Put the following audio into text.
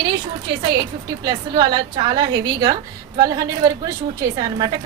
నేనే షూట్ చేసా 850 ప్లస్లు, అలా చాలా హెవీగా 1200 వరకు కూడా షూట్ చేశాను అనమాట.